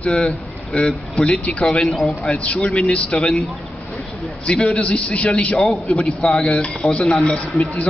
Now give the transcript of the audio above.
Politikerin, auch als Schulministerin. Sie würde sich sicherlich auch über die Frage mit dieser